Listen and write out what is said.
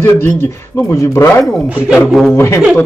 Где деньги? Ну, мы вибраниум приторговываем, то.